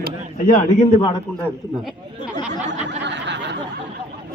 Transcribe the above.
అయ్యా అడిగింది పాడకుండా వెళ్తున్నాను.